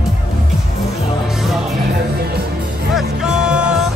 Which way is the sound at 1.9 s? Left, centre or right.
Right.